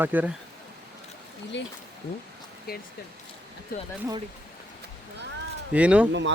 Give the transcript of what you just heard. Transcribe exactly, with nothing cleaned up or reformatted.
ಹಾಕಿದರೆ. ಇಲ್ಲಿ ಕೇಳಿಸ್ಕೊಳ್ಳಿ ಅಥವಾ ಅಲ್ಲ ನೋಡಿ. ಏನು?